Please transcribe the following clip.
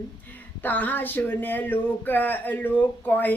তাহা শুনে লোক লোক কহে।